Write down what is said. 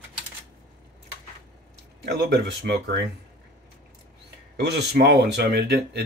Got a little bit of a smoke ring. It was a small one, so I mean, it